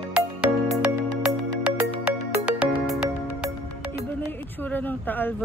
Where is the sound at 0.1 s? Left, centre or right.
Centre.